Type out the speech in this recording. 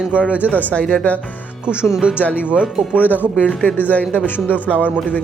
করা রয়েছে, তার সাইডে একটা খুব সুন্দর জালি ওয়ার্ক। ওপরে দেখো বেল্টের ডিজাইনটা বেশ সুন্দর ফ্লাওয়ার মোটিভে।